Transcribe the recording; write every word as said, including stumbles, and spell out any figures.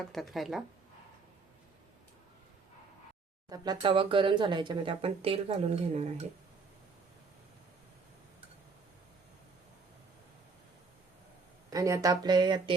लागतात खायला. आपला तवा गरम झाला, याच्यामध्ये आपण तेल घालून घेणार आहे. आणि आता आपल्या या तेल.